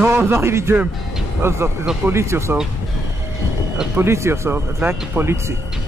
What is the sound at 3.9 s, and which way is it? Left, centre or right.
Speech, right.